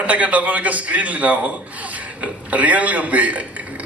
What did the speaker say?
ನಾಟಕ ಡಮರುಗ ಸ್ಕ್ರೀನ್ ನಾವು ರಿಯಲ್.